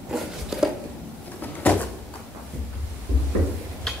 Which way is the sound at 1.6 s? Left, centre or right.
Centre.